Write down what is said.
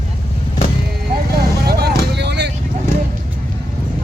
Uli-uli.